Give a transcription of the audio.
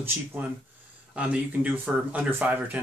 Cheap one that you can do for under $5 or $10.